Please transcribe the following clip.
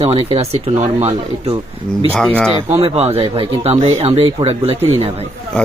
অনেকের আছে একটু নর্মাল, একটু 20-30 টাকা কমে পাওয়া যায় ভাই, কিন্তু আমরা এই প্রোডাক্টগুলো কিনি না ভাই।